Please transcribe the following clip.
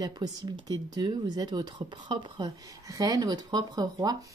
La possibilité 2, vous êtes votre propre reine, votre propre roi.